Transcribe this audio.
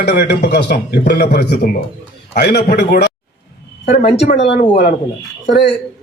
రెట్టింపు కష్టం ఇప్పుడున్న పరిస్థితుల్లో. అయినప్పటికీ కూడా సరే మంచి మండలాన్ని పోవాలనుకున్నా. సరే.